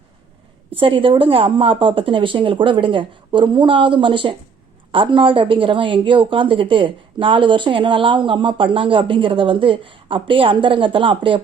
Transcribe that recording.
சரி, இதை விடுங்க, அம்மா அப்பா பற்றின விஷயங்கள் கூட விடுங்க. ஒரு மூணாவது மனுஷன் அர்னால்டு அப்படிங்கிறவன் எங்கேயோ உட்காந்துக்கிட்டு 4 வருஷம் என்னென்னலாம் அவங்க அம்மா பண்ணாங்க அப்படிங்கிறத வந்து அப்படியே அந்தரங்கத்தெல்லாம் அப்படியே.